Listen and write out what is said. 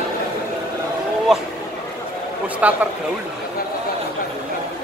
Wah, Ustaz tergaul.